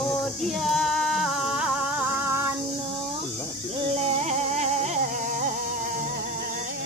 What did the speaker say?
Udiana.